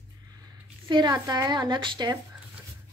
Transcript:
फिर आता है अलग स्टेप।